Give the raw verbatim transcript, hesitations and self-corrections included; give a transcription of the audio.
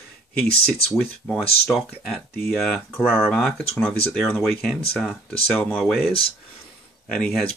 He sits with my stock at the uh, Carrara Markets when I visit there on the weekends uh, to sell my wares, and he has